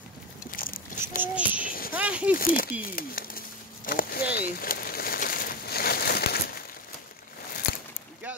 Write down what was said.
Hi. Okay. We got